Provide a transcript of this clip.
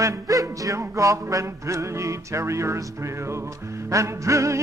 And Big Jim Goff, and drill ye terriers drill, and drill.